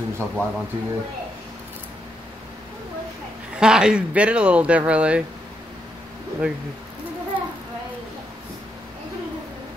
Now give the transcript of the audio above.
Himself live on TV. He's bit it a little differently. Look.